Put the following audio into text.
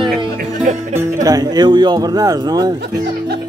Quem? Eu e o Albernaz, não é?